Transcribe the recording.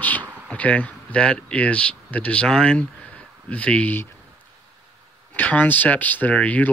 Okay, that is the design, the concepts that are utilized.